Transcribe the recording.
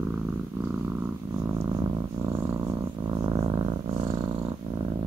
(no speech)